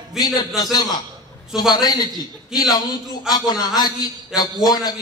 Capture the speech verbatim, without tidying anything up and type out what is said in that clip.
Vile tunasema sovereignty, kila mtu ako na haki ya kuona.